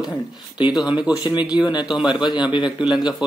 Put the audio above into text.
Hand. तो ये तो हमें क्वेश्चन में गिवन है, तो हमारे पास यहाँ पे इफेक्टिव लेंथ का।